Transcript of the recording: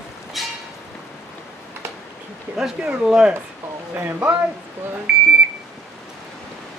Let's give it a lash. Stand by.